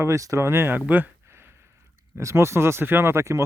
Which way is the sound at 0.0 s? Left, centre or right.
Right.